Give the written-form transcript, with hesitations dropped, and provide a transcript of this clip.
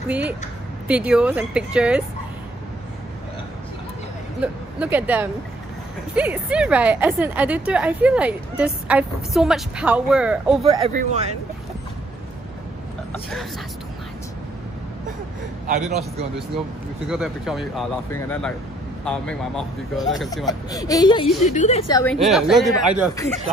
Videos and pictures. Look at them. See, right? As an editor, I feel like I have so much power over everyone. She loves us too much. I didn't know what she's gonna do. She's gonna take a picture of me laughing and then like make my mouth bigger so I can see my. Eh, yeah, you should do that, sia, when he laughs like Yeah, you gonna give that. ideas.